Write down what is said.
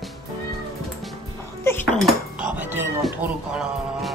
なんで人の食べてるの撮るかな。